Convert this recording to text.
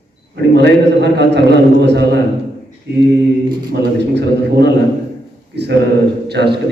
आणि मलाही त्याचा फार काल चांगला अनुभव असा आला की मला देशमुख सरांचा फोन आला की सर, चार्ज कधी.